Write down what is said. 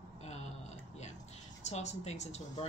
Yeah, toss some things into a burner.